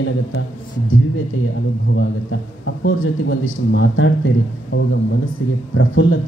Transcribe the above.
ಏನಾಗುತ್ತಾ? ದಿವ್ಯತೆಯ ಅನುಭವ ಆಗುತ್ತಾ. ಅಪ್ಪವ್ರ ಜೊತೆಗೆ ಒಂದಿಷ್ಟು ಮಾತಾಡ್ತೀರಿ, ಅವಾಗ ಮನಸ್ಸಿಗೆ ಪ್ರಫುಲ್ಲತೆ.